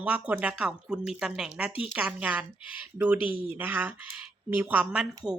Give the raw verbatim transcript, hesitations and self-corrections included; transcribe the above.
ว่าคนรักเก่าของคุณมีตำแหน่งหน้าที่การงานดูดีนะคะ มีความมั่นคง